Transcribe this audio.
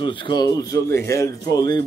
Was closed, so they headed for the